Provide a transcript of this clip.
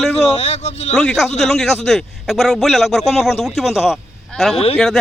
লইব। লুঙ্গি কাছু দে, লুঙ্গি কাছু দে, একবার বইলা একবার কমর পর্যন্ত উঠকি বন্ধ হ। এটা।